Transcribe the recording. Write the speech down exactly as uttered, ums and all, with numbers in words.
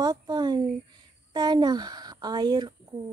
Watan, tanah airku.